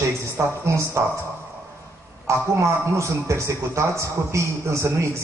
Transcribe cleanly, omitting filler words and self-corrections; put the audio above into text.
A existat un stat. Acum nu sunt persecutați copiii, însă nu există.